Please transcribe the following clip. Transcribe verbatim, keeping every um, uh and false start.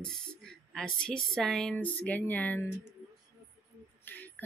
As his signs, ganyan.